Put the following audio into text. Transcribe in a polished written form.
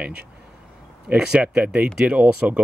Except that they did also go